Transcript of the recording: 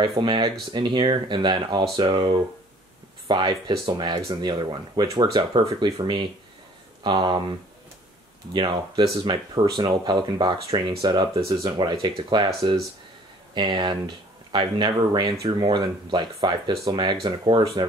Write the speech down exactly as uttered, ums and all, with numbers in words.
Rifle mags in here, and then also five pistol mags in the other one, which works out perfectly for me. Um, you know, this is my personal Pelican box training setup. This isn't what I take to classes, and I've never ran through more than like five pistol mags in a course, never.